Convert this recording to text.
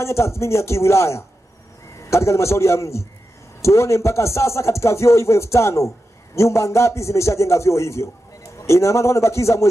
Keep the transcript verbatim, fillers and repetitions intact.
Tathmini ya kiwilaya katika halmashauri ya mji, tuone mpaka sasa katika vyoo hivyo elfu tano nyumba ngapi zimeshajenga vyoo hivyo. Ina maana tunabakiza.